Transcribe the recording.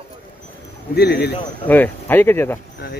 दिली दिली. होय, हा एकच आहे आता.